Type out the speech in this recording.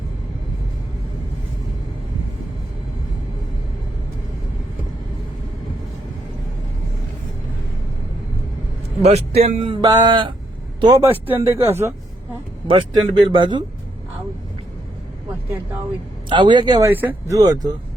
Bus stand બા તો bus stand કહેશો? બસ સ્ટેન્ડ પેલ બાજુ. આવું બસ સ્ટેન્ડ તો આવું. આવું એ કહેવાય છે, જુઓ તો.